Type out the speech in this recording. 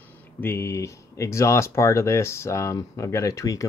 The exhaust part of this, I've got to tweak